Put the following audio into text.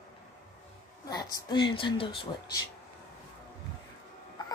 That's the Nintendo Switch.